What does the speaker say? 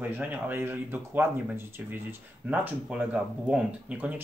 Obejrzenia, ale jeżeli dokładnie będziecie wiedzieć, na czym polega błąd, niekoniecznie.